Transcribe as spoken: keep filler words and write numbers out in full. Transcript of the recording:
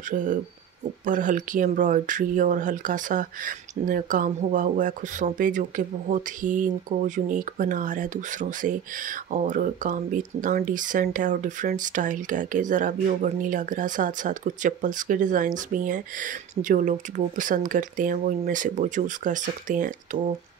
ऊपर हल्की एम्ब्रॉयडरी और हल्का सा काम हुआ हुआ है खुस्सों पे, जो कि बहुत ही इनको यूनिक बना रहा है दूसरों से। और काम भी इतना डिसेंट है और डिफरेंट स्टाइल का है कि ज़रा भी ओवर नहीं लग रहा। साथ साथ कुछ चप्पल्स के डिज़ाइंस भी हैं, जो लोग वो पसंद करते हैं वो इनमें से वो चूज़ कर सकते हैं। तो।